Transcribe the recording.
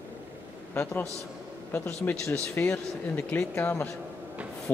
Petros, een beetje de sfeer in de kleedkamer.